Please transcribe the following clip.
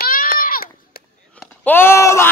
Oh.